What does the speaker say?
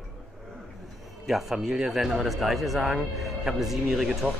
Ja, Familie werden immer das Gleiche sagen. Ich habe eine 7-jährige Tochter.